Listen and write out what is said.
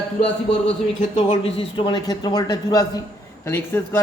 84 বর্গ সেমি ক্ষেত্রফল বিশিষ্ট, মানে ক্ষেত্রফলটা 84। তাহলে এক্স স্কোয়ার।